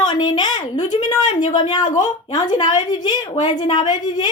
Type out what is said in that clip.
အနေနဲ့ လူကြီးမင်းတို့ရဲ့ မြေကွက်များကို ရောင်းချင်တာပဲဖြစ်ဖြစ် ဝယ်ချင်တာပဲဖြစ်ဖြစ်။